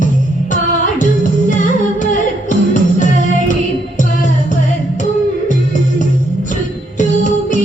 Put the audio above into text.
പാടുന്നവർക്കും കളിപ്പവർക്കും ചുറ്റുമീ.